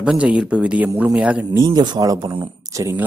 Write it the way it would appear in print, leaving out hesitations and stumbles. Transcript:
பிரபஞ்ச ஈர்ப்பு விதியை முழுமையாக நீங்கள் ஃபாலோ பண்ணணும், சரிங்களா?